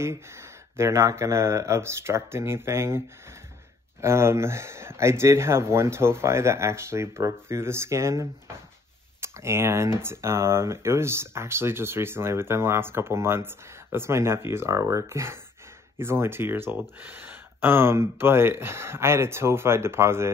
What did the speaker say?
They're not gonna obstruct anything. I did have one tophi that actually broke through the skin, and it was actually just recently, within the last couple months. That's my nephew's artwork. He's only 2 years old. But I had a tophi deposit.